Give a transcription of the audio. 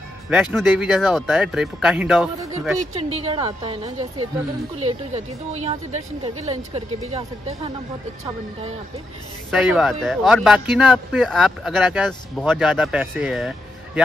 वैष्णो देवी जैसा होता है trip kind of. और अगर कोई चंडीगढ़ आता है ना जैसे, तो अगर उनको लेट हो जाती है तो वो यहाँ से दर्शन करके लंच करके भी जा सकता है। खाना बहुत अच्छा बनता है यहाँ पे। सही बात है। और बाकी ना आप अगर आपके पास बहुत ज़्यादा पैसे है या